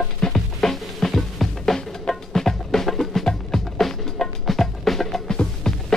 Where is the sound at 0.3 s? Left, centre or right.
Centre.